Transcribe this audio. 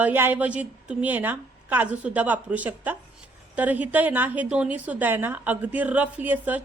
याऐवजी तुम्ही आहे ना काजूसुद्धा वापरू शकता. तर इथं आहे ना हे दोन्हीसुद्धा आहे ना अगदी रफली असं.